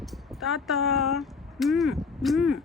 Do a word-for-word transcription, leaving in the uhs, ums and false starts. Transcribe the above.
Tata. Hmm hmm.